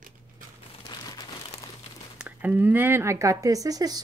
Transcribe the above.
And then I got this. This is